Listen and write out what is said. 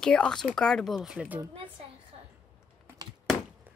Keer achter elkaar de bottleflip doen. Net zeggen.